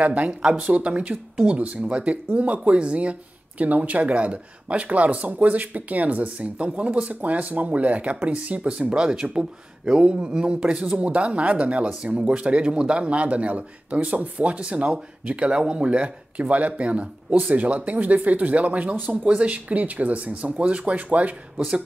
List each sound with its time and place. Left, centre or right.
0.0 s speech: right
11.0 s speech: right